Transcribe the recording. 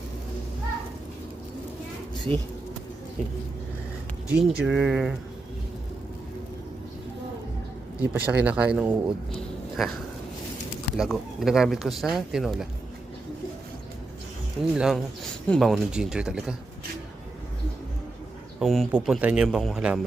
See? Ginger. Di pa siya kinakain ng uod. Ha. Lago. Ginagamit ko sa tinola. Yun lang. Ang bango ng ginger talaga. Kung pupunta niyo ba kung halaman.